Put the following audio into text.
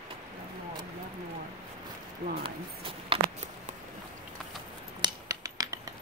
Love more lines.